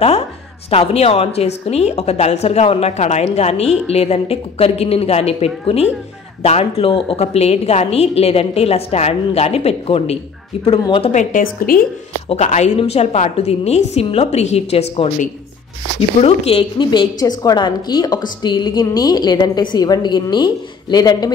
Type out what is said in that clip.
స్టవ్ని ఆన్ చేసుకుని ఒక దలసరిగా ఉన్న కడాయిని కానీ లేదంటే కుక్కర్ గిన్నెని కానీ పెట్టుకుని దాంట్లో ఒక ప్లేట్ కానీ లేదంటే ఇలా స్టాండ్ కానీ పెట్టుకోండి. ఇప్పుడు మూత పెట్టేసుకుని ఒక 5 నిమిషాల పాటు దీన్ని సిమ్లో ప్రీహీట్ చేసుకోండి. ఇప్పుడు కేక్ని బేక్ చేసుకోవడానికి ఒక స్టీల్ గిన్నె లేదంటే సీవండి గిన్నె లేదంటే